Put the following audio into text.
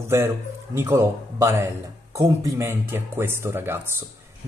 Ovvero Nicolò Barella. Complimenti a questo ragazzo.